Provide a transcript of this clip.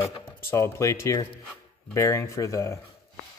Solid plate here, bearing for the